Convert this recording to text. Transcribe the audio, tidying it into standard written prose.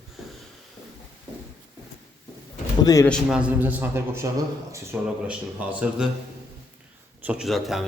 Burada yerləşir mənzilimizin sanitar qovşağı, aksesuarlar quraşdırılıb hazırdır. Çox gözəl təmir.